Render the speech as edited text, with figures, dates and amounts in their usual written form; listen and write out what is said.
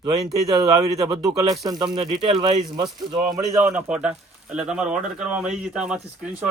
Join થઈ જાય. આવી રીતે બધું કલેક્શન તમને ડિટેલ વાઇઝ મસ્ત જોવા મળી જવાના ફોટા, એટલે તમારે ઓર્ડર કરવામાં ઈઝી થાય. આમાંથી સ્ક્રીનશોટ.